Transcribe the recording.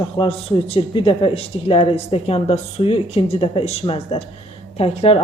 Uşaqlar su içir. Bir dəfə içdikləri stəkanda suyu ikinci dəfə içməzlər. Təkrar.